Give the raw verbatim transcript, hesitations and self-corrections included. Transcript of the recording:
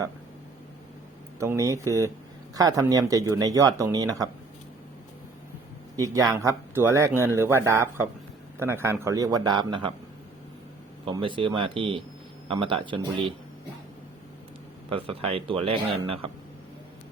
ตรงนี้คือค่าธรรมเนียมจะอยู่ในยอดตรงนี้นะครับ อีกอย่างครับ ตั๋วแลกเงินหรือว่า draft ครับ ธนาคารเขาเรียกว่า draft นะครับ ผมไปซื้อมาที่อมตะชลบุรี ภาษาไทยตั๋วแลกเงินนะครับ